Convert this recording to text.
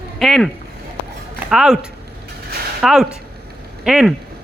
In. Out. Out. In.